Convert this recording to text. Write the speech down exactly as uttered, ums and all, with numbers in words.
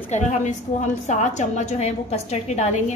करें। हम इसको हम सात चम्मच जो है वो कस्टर्ड के डालेंगे।